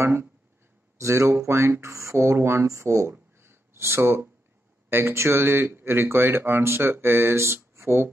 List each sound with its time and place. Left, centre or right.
0.0 s speech: right
0.9 s speech: right